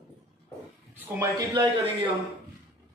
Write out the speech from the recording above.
इसको मल्टीप्लाई करेंगे हम।